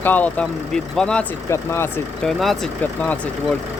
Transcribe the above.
Там від 12-15, 13-15 вольт.